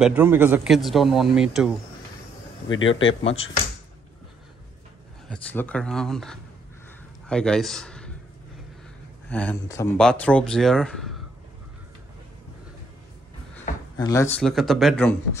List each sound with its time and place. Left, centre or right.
0.0 s speech: centre
2.7 s a man's voice: left
5.3 s a man's voice: centre
9.3 s speech: centre
13.9 s speech: centre